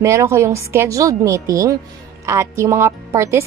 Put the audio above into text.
Meron kayong scheduled meeting at yung mga